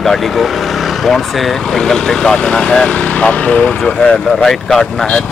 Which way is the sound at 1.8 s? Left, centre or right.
Centre.